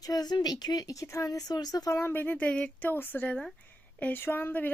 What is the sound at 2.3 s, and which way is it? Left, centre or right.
Speech, left.